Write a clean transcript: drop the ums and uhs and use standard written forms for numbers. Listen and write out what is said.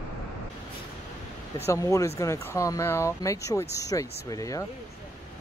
If some water is going to come out, make sure it's straight, sweetie, yeah?